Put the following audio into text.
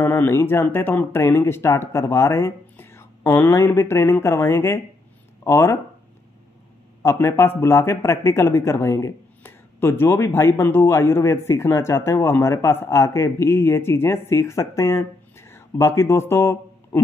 बनाना नहीं जानते तो हम ट्रेनिंग स्टार्ट करवा रहे हैं। ऑनलाइन भी ट्रेनिंग करवाएंगे और अपने पास बुला के प्रैक्टिकल भी करवाएंगे। तो जो भी भाई बंधु आयुर्वेद सीखना चाहते हैं वो हमारे पास आके भी ये चीज़ें सीख सकते हैं। बाकी दोस्तों,